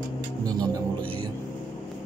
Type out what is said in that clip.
Meu nome é Homologia.